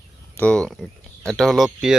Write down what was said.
তো এটা হলো।